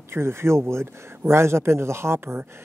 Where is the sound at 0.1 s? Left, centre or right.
Right.